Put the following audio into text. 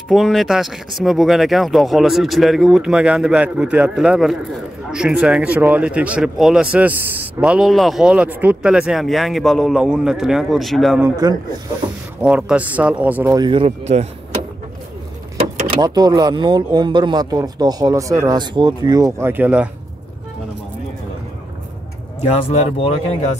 Polniy tashqi qismi bo'lgan ekan, xudo xolasa ichlariga o'tmagan deb aytib o'tyaptilar. Bir tushunsangiz chiroyli tekshirib olasiz. Balonlar holati to'rttalasi ham yangi balonlar o'rnatilgan, ko'rishinglar mumkin. Orqasi sal ozroq yuribdi. Motorlar 0.11 motor, xudo xolasa расход yo'q akalar. Gazlari bor ekan, gaz.